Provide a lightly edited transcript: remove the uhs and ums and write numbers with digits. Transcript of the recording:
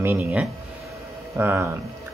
Meaning.